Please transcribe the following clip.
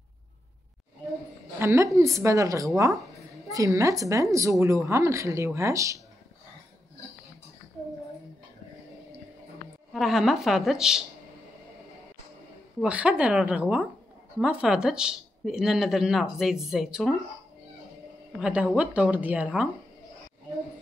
اما بالنسبة للرغوه فيما تبان زولوها ما نخليوهاش، راها ما فاضتش، واخا دار الرغوه ما فاضتش لأننا درنا زيت الزيتون وهذا هو الدور ديالها.